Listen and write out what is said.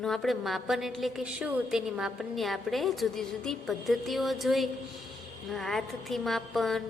આપણે માપન એટલે કે શું, તેની માપનની આપણે જુદી જુદી પદ્ધતિઓ જોઈ. હાથથી માપન.